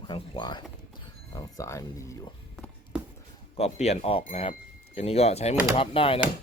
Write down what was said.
ข้างขวา ข้างซ้ายมันดีอยู่ ก็เปลี่ยนออกนะครับทีนี้ก็ใช้มือพับได้นะ